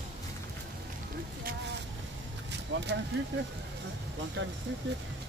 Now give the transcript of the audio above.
Wankany Süße? Wankany Süße?